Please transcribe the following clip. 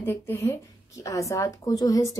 देखते हैं कि आज़ाद को जो है।